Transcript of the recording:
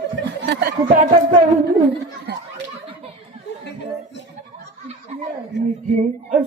कुठं अटकतोय?